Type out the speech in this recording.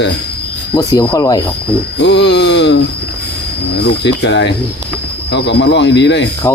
บ่เสียพอร้อยหรอก เออ ลูกศิษย์ก็ได้ เขาก็มาลองอีหลีเลย เขา